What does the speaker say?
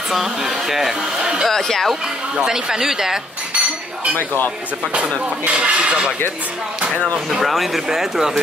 Nee, jij. Jij ook. Ja. Is dat niet van u, hè? Oh my god, ze pakt zo'n fucking pizza baguette en dan nog een brownie erbij, terwijl de